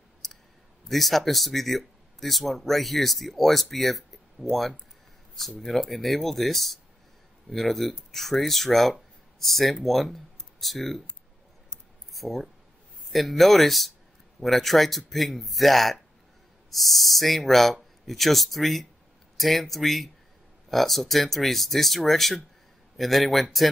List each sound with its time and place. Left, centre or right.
0.2 s clicking: centre
0.8 s speech: centre
12.1 s a sound: centre
13.1 s speech: centre